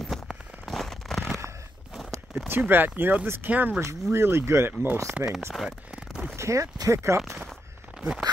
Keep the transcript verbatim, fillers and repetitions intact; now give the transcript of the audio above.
It's too bad, you know, this camera's really good at most things, but it can't pick up the